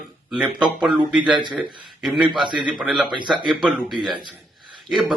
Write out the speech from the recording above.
Laptop પણ લૂંટી જાય છે, એમની પાસે જે પડેલા પૈસા એ પણ લૂંટી જાય છે. એ.